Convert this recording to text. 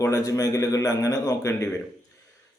College മേഖലകളിൽ അങ്ങനെ നോക്കേണ്ടി വരും.